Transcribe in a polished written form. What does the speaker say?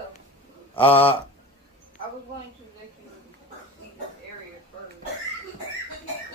I was going to let you see this area first.